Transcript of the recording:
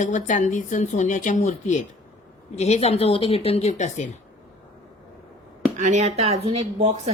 सर्व चांदीचं आणि सोन्याच्या मूर्ती आहेत. म्हणजे हेच आमचं बहुतेक रिटर्न गिफ्ट असेल. आणि आता अजून एक बॉक्स.